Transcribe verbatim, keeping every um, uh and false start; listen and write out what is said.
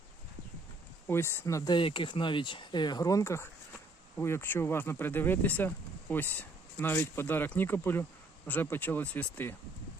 Ось на деяких навіть гронках, якщо уважно придивитися, ось навіть подарок Нікополю вже почало цвісти.